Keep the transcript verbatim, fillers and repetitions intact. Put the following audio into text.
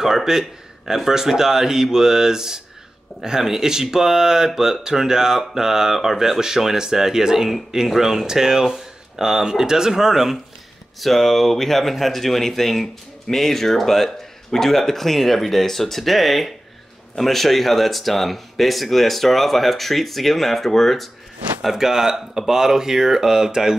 Carpet. At first we thought he was having an itchy butt, but turned out uh, our vet was showing us that he has an in ingrown tail. Um, it doesn't hurt him, so we haven't had to do anything major, but we do have to clean it every day. So today, I'm gonna show you how that's done. Basically, I start off, I have treats to give him afterwards. I've got a bottle here of diluted